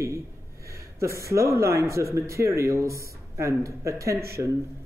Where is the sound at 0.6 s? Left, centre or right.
Right.